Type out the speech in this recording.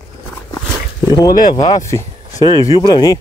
Eu vou levar, fi. Serviu pra mim.